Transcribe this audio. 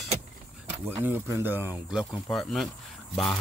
When you open the glove compartment, behind.